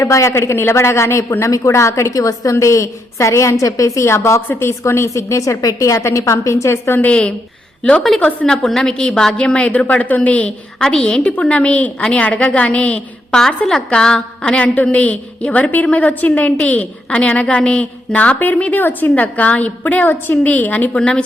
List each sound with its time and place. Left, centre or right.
0.0 s speech: left
1.5 s a woman's voice: left
7.0 s a woman's voice: centre
8.5 s a woman's voice: centre